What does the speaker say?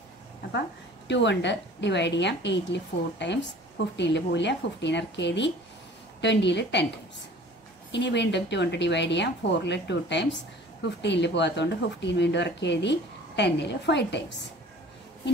അപ്പോൾ 2 കൊണ്ട് ഡിവൈഡ് ചെയ്യാം. 8-ൽ 4 ടൈംസ്, 15-ൽ പോവില്ല, 15 ഇറക്കി എഴുതി, 20-ൽ 10 ടൈംസ്. ഇനി വീണ്ടും 2 കൊണ്ട് ഡിവൈഡ് ചെയ്യാം. 4-ൽ 2 ടൈംസ്, 15-ൽ പോകാത്തതുകൊണ്ട് 15 വീണ്ടും ഇറക്കി എഴുതി, 10-ൽ 5 ടൈംസ്.